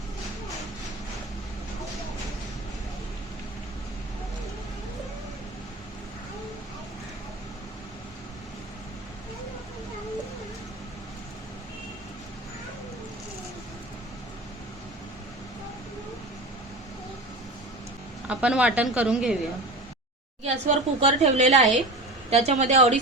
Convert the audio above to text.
आपण वाटण करून घेऊया. गॅसवर कुकर ठेवलेला आहे, त्याच्यामध्ये 2.5.